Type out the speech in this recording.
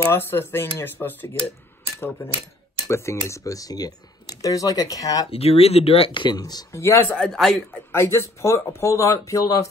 Lost the thing you're supposed to get to open it. What thing you're supposed to get? There's like a cap. Did you read the directions? Yes, I just peeled off.